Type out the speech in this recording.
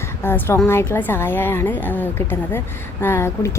Strong ആയിട്ടുള്ള ചായയാണ് കിട്ടുന്നത്. കുടിക്കാൻ.